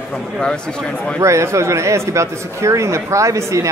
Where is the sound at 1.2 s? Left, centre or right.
Right.